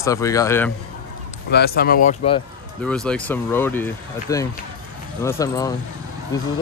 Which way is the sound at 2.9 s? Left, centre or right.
Centre.